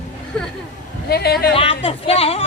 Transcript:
Gatos.